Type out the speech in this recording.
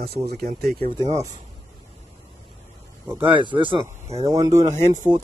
I suppose I can take everything off. But guys, listen, anyone doing a Henfold